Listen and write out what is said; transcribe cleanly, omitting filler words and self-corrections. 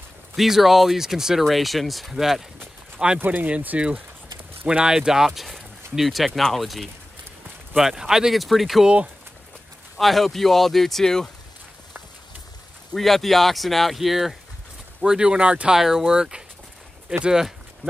These are all these considerations that I'm putting into when I adopt new technology. But I think it's pretty cool. I hope you all do too. We got the oxen out here. We're doing our tire work. It's a